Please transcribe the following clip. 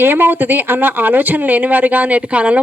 ఏమవుతుంది అన్న ఆలోచన లేని వారిగా నేటి కాలంలో.